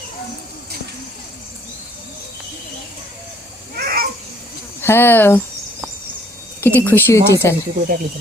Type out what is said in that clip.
हो, किती खुशी होती त्याला.